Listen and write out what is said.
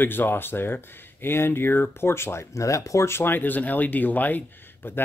Exhaust there, and your porch light. Now that porch light is an LED light, but